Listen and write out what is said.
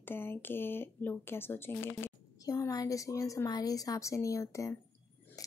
हैं कि लोग क्या सोचेंगे। क्यों हमारे डिसीजंस हमारे हिसाब से नहीं होते हैं?